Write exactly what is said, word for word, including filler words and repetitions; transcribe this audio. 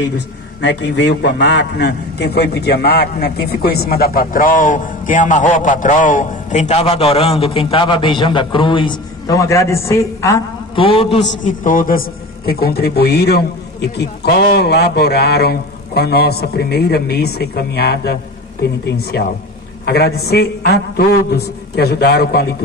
Né, quem veio com a máquina, quem foi pedir a máquina, quem ficou em cima da patrol, quem amarrou a patrol, quem estava adorando, quem estava beijando a cruz. Então agradecer a todos e todas que contribuíram e que colaboraram com a nossa primeira missa e caminhada penitencial. Agradecer a todos que ajudaram com a liturgia.